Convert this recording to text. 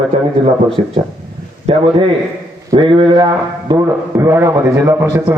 आणि जिल्हा परिषदच्या. त्यामध्ये वेगवेगळ्या दोन विभागामध्ये जिल्हा परिषदचा.